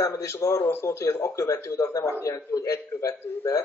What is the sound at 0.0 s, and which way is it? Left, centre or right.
Speech, left.